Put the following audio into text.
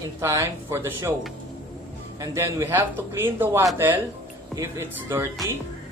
In time for the show. And then we have to clean the wattle if it's dirty.